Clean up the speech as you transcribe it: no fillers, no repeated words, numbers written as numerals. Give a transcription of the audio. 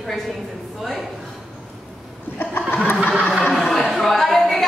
Proteins in soy. I don't think.